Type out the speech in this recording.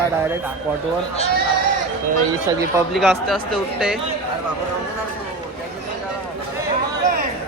Direct स्पॉटवर. तर ही सगळी public असते असते उठते.